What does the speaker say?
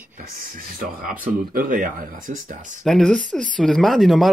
Das ist doch absolut irreal. Was ist das? Nein, das ist so, das machen die normalerweise.